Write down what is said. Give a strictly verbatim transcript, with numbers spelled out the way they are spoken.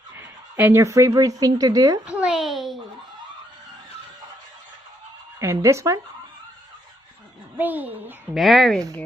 And your favorite thing to do? Play. And this one? B. Very good.